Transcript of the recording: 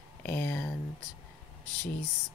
And she's